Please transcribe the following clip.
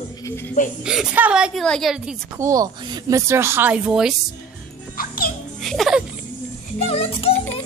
Wait, stop acting like everything's cool, Mr. High Voice. Okay. Now let's go then.